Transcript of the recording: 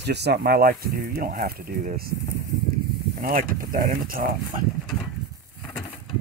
Just something I like to do. You don't have to do this. And I like to put that in the top.